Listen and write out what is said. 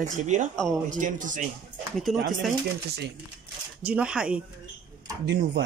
الكبيرة آه، دي. 290. 290. 290. دي نوعها إيه؟ دي نوفال.